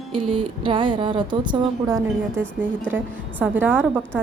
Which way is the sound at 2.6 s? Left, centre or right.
Centre.